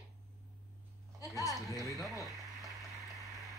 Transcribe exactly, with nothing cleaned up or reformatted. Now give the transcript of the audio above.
It's the Daily Double.